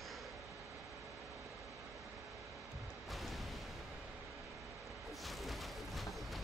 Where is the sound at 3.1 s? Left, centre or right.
Centre.